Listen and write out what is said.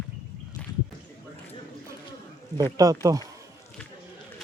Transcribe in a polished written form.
ಬೆಟ್ಟ ಹತ್ತೋ.